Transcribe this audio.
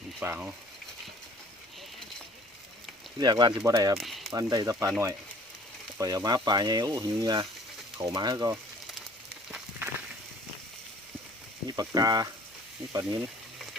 มีปลาเขา ที่เรียกว่านสิบ่ได้ครับว่านได้แต่ปลาน้อย ไปเอามาปลาใหญ่โอ้หิวเหงือเข้ามาก็ มีปากกา มีปลานิล